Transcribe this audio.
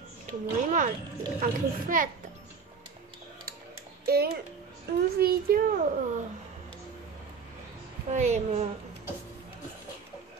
Tu muori male, anche in fretta. E in un video faremo.